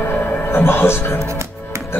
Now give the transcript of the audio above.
I'm a husband.